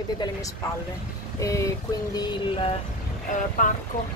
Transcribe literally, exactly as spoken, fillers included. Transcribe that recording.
Vedete alle mie spalle, e quindi il eh, parco.